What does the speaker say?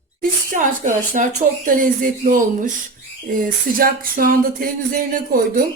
Pişti arkadaşlar, çok da lezzetli olmuş. Sıcak şu anda telin üzerine koydum.